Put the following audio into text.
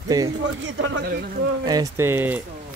Un poquito lo que come.